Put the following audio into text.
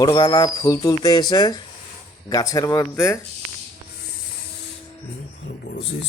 ভোরবেলা ফুল তুলতে এসে গাছের মধ্যে। বড়।